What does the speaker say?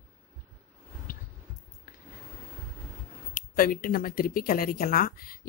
இப்போ விட்டு நம்ம திருப்பி கிளறிக்கலாம்.